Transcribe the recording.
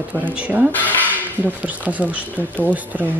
От врача. Доктор сказал, что это острая.